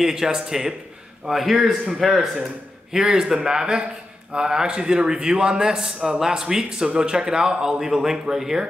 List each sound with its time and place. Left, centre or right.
0.0 s a man's voice: centre
2.9 s a man's voice: centre